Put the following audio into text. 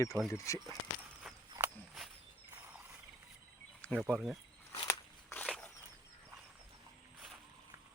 தொலைஞ்சிருச்சு. இங்கே பாருங்கள்.